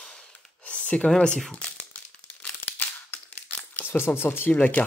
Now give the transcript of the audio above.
C'est quand même assez fou. 60 centimes la carte.